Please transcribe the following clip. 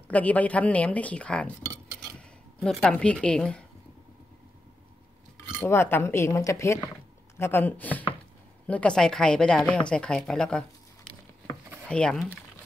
แล้วกี้ว่าจะทำแหนมได้ขี้คร้าน นุชตำพริกเอง เพราะว่าตำเองมันจะเผ็ด แล้วก็นุชก็ใส่ไข่ไปได้แล้ว ใส่ไข่ไปแล้วก็ขยำ